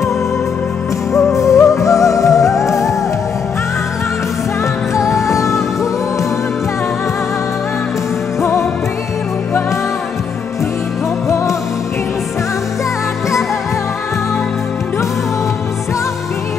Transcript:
Alansan oku daa kopiruba kitopo insan tadau nung sokiro.